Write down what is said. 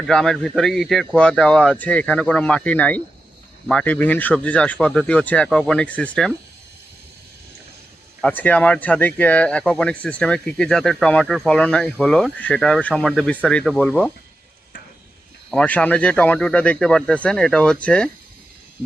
ড্রামের ভিতরে ইটের খোয়া দেওয়া আছে, এখানে কোনো মাটি নাই। মাটিবিহীন সবজি চাষ পদ্ধতি হচ্ছে অ্যাকোয়াপনিক সিস্টেম। আজকে আমার ছাদে অ্যাকোয়াপনিক সিস্টেমে কী কী জাতের টমেটোর ফলন হলো সেটা সম্বন্ধে বিস্তারিত বলবো। আমার সামনে যে টমেটোটা দেখতে পারতেছেন এটা হচ্ছে